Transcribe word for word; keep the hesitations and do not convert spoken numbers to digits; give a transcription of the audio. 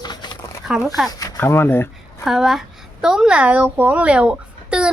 ขำค่ะ คำว่าไหน ค่ะว่าต้มหนากับของเหลวตื่น